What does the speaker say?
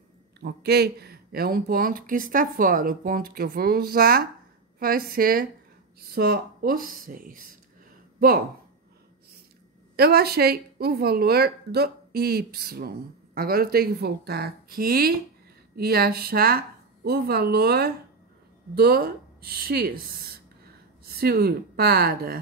Ok? É um ponto que está fora. O ponto que eu vou usar vai ser só o 6. Bom, eu achei o valor do Y. Agora, eu tenho que voltar aqui e achar o valor do X. Se para